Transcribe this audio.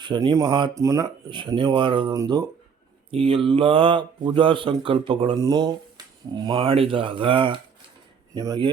ಶನಿ ಮಹಾತ್ಮನ ಶನಿವಾರದಂದು ಈ ಎಲ್ಲ ಪೂಜಾ ಸಂಕಲ್ಪಗಳನ್ನು ಮಾಡಿದಾಗ ನಿಮಗೆ.